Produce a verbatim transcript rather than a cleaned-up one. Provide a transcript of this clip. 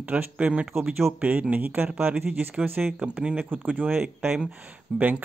Interest payment को भी जो पे नहीं कर पा रही थी, जिसकी वजह से कंपनी ने खुद को जो है एक टाइम बैंक।